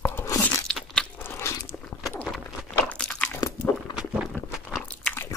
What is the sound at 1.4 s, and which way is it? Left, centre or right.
Biting, left.